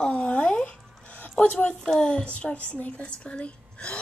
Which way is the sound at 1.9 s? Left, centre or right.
Left.